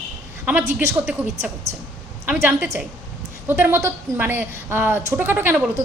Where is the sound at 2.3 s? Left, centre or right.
Right.